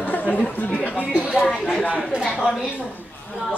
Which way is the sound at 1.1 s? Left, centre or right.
Right.